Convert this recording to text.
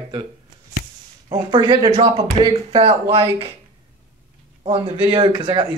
Don't forget to drop a big fat like on the video because I got these.